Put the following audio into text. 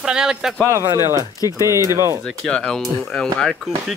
Franela que tá Fala, Franela, o que tem aí de bom? Isso aqui, ó, é um arco.